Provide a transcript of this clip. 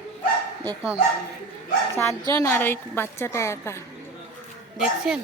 দেখুন, 7 জন আর ওই বাচ্চাটা একা, দেখছেন?